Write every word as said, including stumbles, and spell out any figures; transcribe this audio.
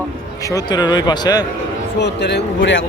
সত্তরের ওই পাশে। সত্তরের উপরে।